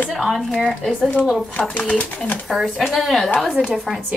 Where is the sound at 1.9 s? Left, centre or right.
Left.